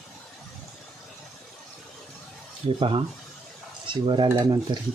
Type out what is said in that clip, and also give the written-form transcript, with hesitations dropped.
हे पहा, अशी वर आल्यानंतर ही.